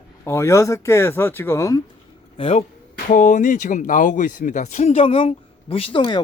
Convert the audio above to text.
6개에서 지금 에어컨이 지금 나오고 있습니다. 순정형 무시동.